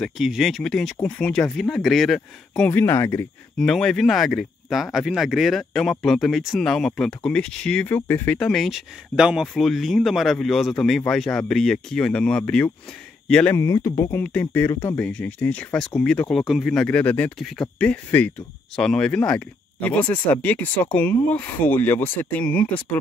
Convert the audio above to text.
Aqui, gente, muita gente confunde a vinagreira com vinagre. Não é vinagre, tá? A vinagreira é uma planta medicinal, uma planta comestível, perfeitamente. Dá uma flor linda, maravilhosa também. Vai já abrir aqui, ó, ainda não abriu. E ela é muito bom como tempero também, gente. Tem gente que faz comida colocando vinagreira dentro que fica perfeito. Só não é vinagre. Tá e bom? Você sabia que só com uma folha você tem muitas